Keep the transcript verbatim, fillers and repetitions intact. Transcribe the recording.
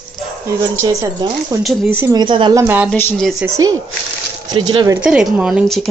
ఇది కొంచెం చేసేద్దాం. కొంచెం తీసి మిగతాదల్లా మ్యారినేషన్ చేసేసి ఫ్రిడ్జ్లో పెడితే రేపు మార్నింగ్ చికెన్.